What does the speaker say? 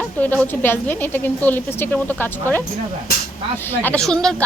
তো এটা হচ্ছে ভ্যাসলিন, এটা কিন্তু লিপস্টিকের মতো কাজ করে, একটা সুন্দর।